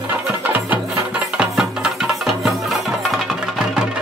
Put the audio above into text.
(no speech)